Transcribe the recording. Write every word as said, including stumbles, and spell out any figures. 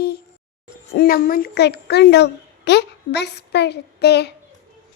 ನಮ್ಮನ್ನು ಕರ್ಕೊಂಡು ಹೋಗಕ್ಕೆ ಬಸ್ ಬರುತ್ತೆ.